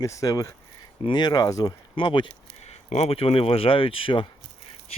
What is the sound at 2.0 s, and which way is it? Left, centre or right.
Speech, left.